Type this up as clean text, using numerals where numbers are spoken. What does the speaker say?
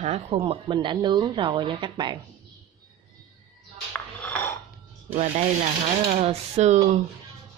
Khô mực mình đã nướng rồi nha các bạn. Và đây là xương.